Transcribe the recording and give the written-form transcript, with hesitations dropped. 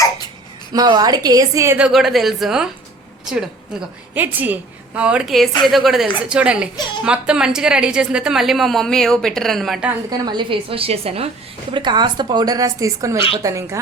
మా వాడికి ఏసీ ఏదో కూడా తెలుసు చూడు. ఇంకో ఏచి మా వాడికి ఏసీ ఏదో కూడా తెలుసు చూడండి. మొత్తం మంచిగా రెడీ చేసిన తర్వాత మళ్ళీ మా మమ్మీ ఏవో పెట్టారు అనమాట, అందుకని మళ్ళీ ఫేస్ వాష్ చేశాను. ఇప్పుడు కాస్త పౌడర్ రాసి తీసుకొని వెళ్ళిపోతాను ఇంకా.